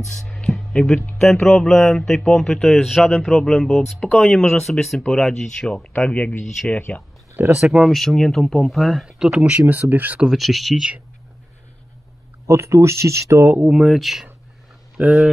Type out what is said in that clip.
Jakby ten problem tej pompy to jest żaden problem, bo spokojnie można sobie z tym poradzić, o, tak jak widzicie, jak ja. Teraz jak mamy ściągniętą pompę, to tu musimy sobie wszystko wyczyścić. Odtłuścić to, umyć.